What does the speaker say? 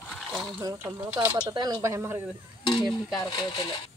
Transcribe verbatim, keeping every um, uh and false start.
மிளகா மிளகா பார்த்தா தான் எனக்கு பயமாக இருக்குது, எப்படி காரம் போகுது தெரியல.